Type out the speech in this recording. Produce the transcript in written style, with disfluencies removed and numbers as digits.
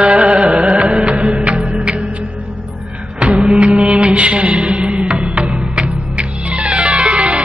നിമിഷം.